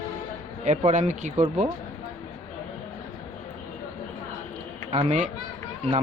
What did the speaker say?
এরপর আমি কি করব, আমি।